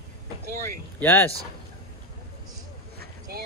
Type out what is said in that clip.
Corey. Yes.